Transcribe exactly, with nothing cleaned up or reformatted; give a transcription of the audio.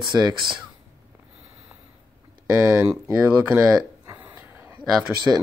Six, and you're looking at, after sitting